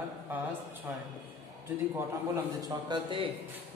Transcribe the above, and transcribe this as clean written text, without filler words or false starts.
5 6। যদি গঠন বললাম যে ছক্কাতে।